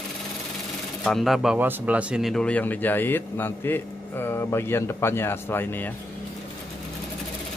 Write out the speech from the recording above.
Tanda bahwa sebelah sini dulu yang dijahit, nanti bagian depannya setelah ini ya.